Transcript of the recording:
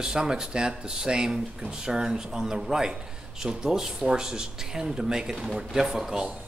To some extent, the same concerns on the right. So those forces tend to make it more difficult.